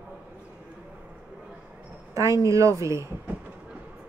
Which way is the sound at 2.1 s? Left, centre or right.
Right.